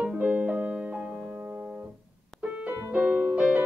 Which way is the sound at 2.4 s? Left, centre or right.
Right.